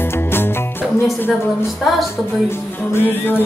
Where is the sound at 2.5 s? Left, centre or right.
Left.